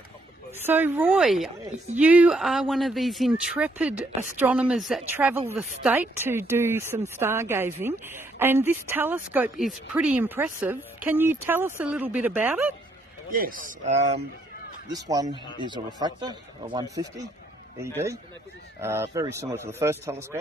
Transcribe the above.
So Roy, you are one of these intrepid astronomers that travel the state to do some stargazing, and this telescope is pretty impressive. Can you tell us a little bit about it? Yes, this one is a refractor, a 150 ED, very similar to the first telescope.